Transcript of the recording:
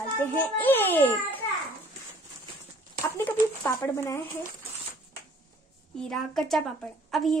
डालते हैं एक। आपने कभी पापड़ बनाया है? ये रहा कच्चा पापड़। अब ये।